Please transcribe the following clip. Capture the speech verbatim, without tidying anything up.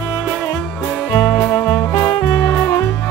(no speech)